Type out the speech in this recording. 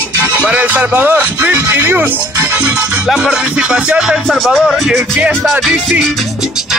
Para El Salvador, Trip y News. La participación de El Salvador en Fiesta DC.